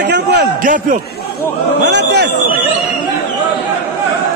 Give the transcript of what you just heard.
Gap yo'q. Молодец.